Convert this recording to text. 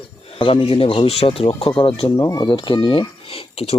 আগামী দিনে ভবিষ্যৎ রক্ষা করার জন্য ওদেরকে নিয়ে কিছু।